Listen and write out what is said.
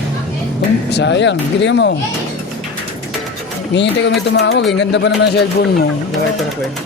Oh, sayang. Tingnan mo. Ngingintay kami tumawag. Eh. Ang ganda pa naman ang cellphone mo. Ito na po yun.